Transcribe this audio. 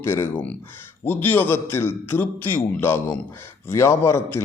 பெருகும். உத்தியோகத்தில் திருப்தி உண்டாகும். வியாபாரத்தில்.